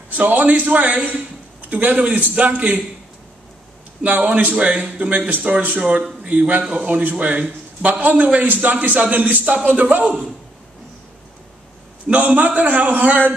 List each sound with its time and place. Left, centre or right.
0.1 s a man's voice: right
4.6 s a man's voice: right
9.4 s a man's voice: right
12.1 s a man's voice: right